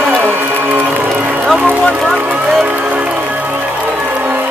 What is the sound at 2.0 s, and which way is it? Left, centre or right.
Music, centre.